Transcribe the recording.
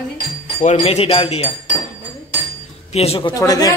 और मेथी डाल दिया। फिर इसको थोड़ी देर।